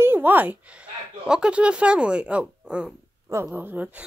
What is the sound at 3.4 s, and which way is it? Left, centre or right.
Speech, right.